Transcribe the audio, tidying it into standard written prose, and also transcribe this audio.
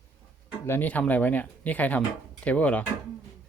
แล้วนี่ทำอะไรไว้เนี่ย นี่ใครทำเทเวอร์เหรอ